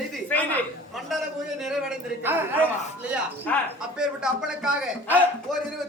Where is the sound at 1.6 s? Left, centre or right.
Centre.